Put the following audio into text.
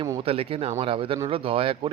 মমতা লেখেন, আমার আবেদন হলো দয়া করে।